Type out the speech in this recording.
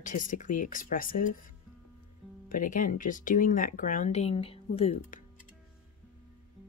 Artistically expressive. But again, just doing that grounding loop.